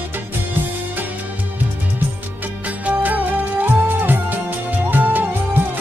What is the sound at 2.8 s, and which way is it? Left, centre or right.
Music, right.